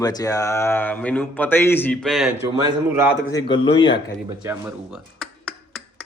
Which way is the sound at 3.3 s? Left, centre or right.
Centre.